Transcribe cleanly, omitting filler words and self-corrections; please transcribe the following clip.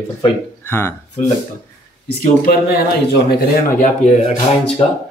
Profile. हाँ। Full लगता। इसके ऊपर में है ना, ये जो हमें करें ना गैप, ये 18 इंच का।